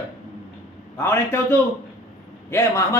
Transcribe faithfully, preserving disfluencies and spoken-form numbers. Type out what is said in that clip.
రావణం ఎట్ట అవుతావు? ఏ మహమ్మద్.